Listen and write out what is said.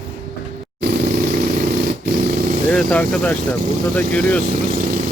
Evet arkadaşlar, burada da görüyorsunuz.